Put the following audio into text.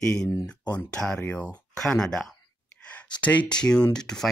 in Ontario, Canada. Stay tuned to find